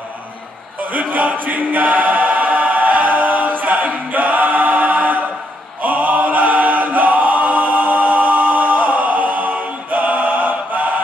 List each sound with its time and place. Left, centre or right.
0.9 s choir: right
5.8 s chant: right